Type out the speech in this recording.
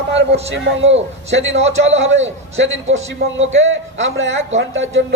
আমার পশ্চিমবঙ্গ সেদিন অচল হবে। সেদিন পশ্চিমবঙ্গকে আমরা 1 ঘন্টার জন্য।